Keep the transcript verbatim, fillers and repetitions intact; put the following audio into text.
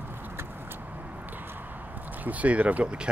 You can see that I've got the